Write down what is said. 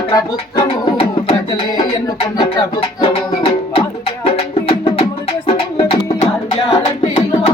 ప్రభుత్వము ప్రజలే ఎన్నుకున్న ప్రభుత్వము. ఆరు గ్యారంటీలు అమలు చేస్తున్నది. ఆరు గ్యారంటీలు.